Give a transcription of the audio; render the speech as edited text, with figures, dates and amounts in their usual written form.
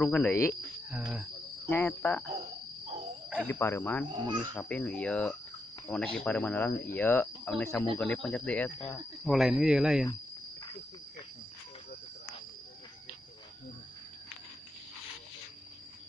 Hurungkeun deui. Nya eta. Rek dipareuman mun geus rapi nu ieu. Mun rek dipareuman heula nu ieu, amun rek sambungkeun deui pencet deui eta. Oh, lain ieu lain.